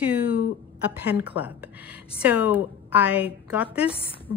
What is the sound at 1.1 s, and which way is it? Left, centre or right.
Speech, centre.